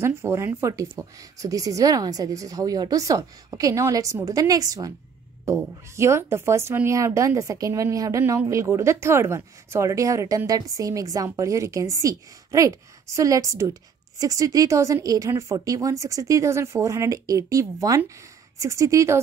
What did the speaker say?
444. So this is your answer. This is how you have to solve. Okay, now let's move to the next one. So here the first one we have done, the second one we have done. Now we'll go to the third one. So already I have written that same example here, you can see, right? So let's do it. 63,841, 63,481, 63,000.